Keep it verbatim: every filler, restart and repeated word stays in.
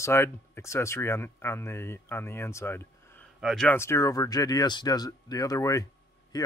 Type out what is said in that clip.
Side, accessory on, on the on the inside. Uh, John Steer over at J D S does it the other way. He